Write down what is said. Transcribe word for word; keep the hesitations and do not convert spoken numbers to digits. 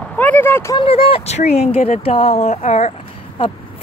Why did I come to that tree and get a dollar or a